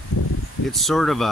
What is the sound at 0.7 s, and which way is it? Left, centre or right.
Speech, centre.